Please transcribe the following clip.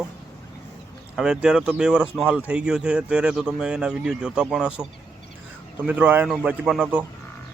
હવે અત્યારે તો 2 વર્ષનો હાલ થઈ ગયો છે, અત્યારે તો તમે એના વિડીયો જોતા પણ હશો. તો મિત્રો, આ એનો બચપન હતો.